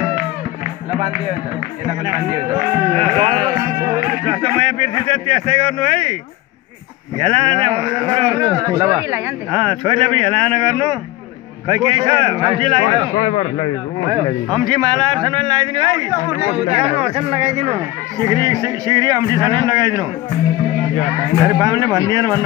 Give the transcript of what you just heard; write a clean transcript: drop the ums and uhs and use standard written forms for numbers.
ल बाँधिदियो हुन्छ, यताकोले बाँधिदियो हुन्छ। जस्तो माया पिर्ती छ त्यस्तै गर्नु है। हेला छोरीलाई पनि हेला नगर्नु। खै केही छ औँठी लगाइदिनु, औँठी मालाहरू छन् भने लगाइदिनु है। लगाइदिनु, सिक्री औँठी छन् भने लगाइदिनु। अरे बाहुनले भनिदिएन भन्नु।